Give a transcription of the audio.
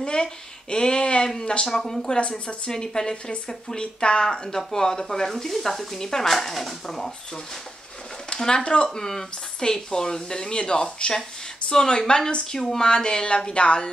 E lasciava comunque la sensazione di pelle fresca e pulita dopo averlo utilizzato, e quindi per me è un promosso. Un altro staple delle mie docce sono i bagno schiuma della Vidal.